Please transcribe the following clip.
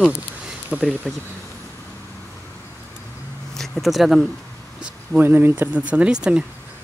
Ну, в апреле погиб. Это вот рядом с воинами-интернационалистами.